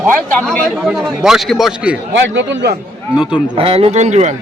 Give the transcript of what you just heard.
হয় তা আমি নিয়ে নেবো। বয়স কি, বয়স কি? বয়স নতুন জোয়ান। নতুন জোয়ান। হ্যাঁ, নতুন জোয়ান।